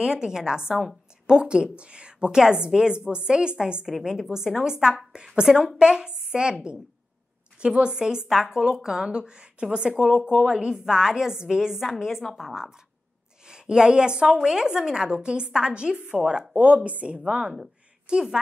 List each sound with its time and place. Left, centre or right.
0.0 s a woman's voice: centre
7.6 s speech: right; by 12.1 s centre
12.1 s a woman's voice: centre
13.5 s a woman's voice: centre
16.5 s a woman's voice: right
18.1 s speech: centre